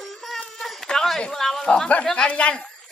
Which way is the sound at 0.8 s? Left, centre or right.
Centre.